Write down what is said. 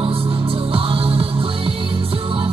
To all of the queens who are.